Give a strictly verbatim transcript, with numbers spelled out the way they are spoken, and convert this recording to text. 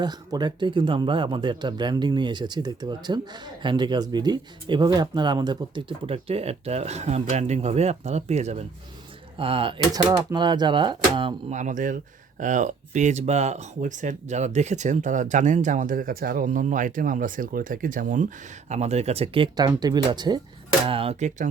প্রোডাক্টে কিন্তু আমরা আমাদের একটা ব্র্যান্ডিং নিয়ে এসেছি, দেখতে পাচ্ছেন হ্যান্ডিক্রাফট বিডি। এভাবে আপনারা আমাদের প্রত্যেকটি প্রোডাক্টে একটা ব্র্যান্ডিংভাবে আপনারা পেয়ে যাবেন। এছাড়াও আপনারা যারা আমাদের পেজ বা ওয়েবসাইট যারা দেখেছেন তারা জানেন যে আমাদের কাছে আরও অন্য অন্য আইটেম আমরা সেল করে থাকি। যেমন আমাদের কাছে cake turn table আছে, কেক টার্ন।